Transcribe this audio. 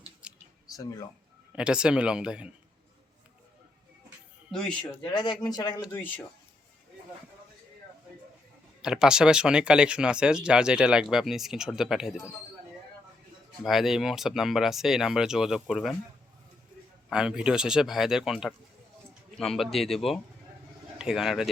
Semi long. এটা semi long দেখেন। 200, যেটা দেখবেন সেটা খালি 200। আর পাশাপাশি অনেক কালেকশন আছে, যার যেটা লাগবে আপনি স্ক্রিনশট দিয়ে পাঠিয়ে দেবেন। ভাইদের এই হোয়াটসঅ্যাপ নাম্বার আছে, এই নাম্বারে যোগাযোগ করবেন। আমি ভিডিও শেষে ভাইদের কন্ট্যাক্ট নাম্বার দিয়ে দেবো, ঠিকানাটা।